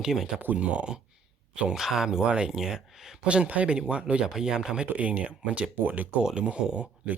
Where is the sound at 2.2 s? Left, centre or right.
Right.